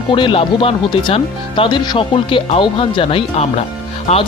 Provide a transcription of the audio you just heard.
করে লাভবান হতে চান, তাদের সকলকে আহ্বান জানাই আমরা। আজ।